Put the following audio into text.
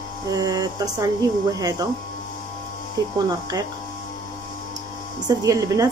الطرسان اللي هو هذا كيكون رقيق. بزاف ديال البنات.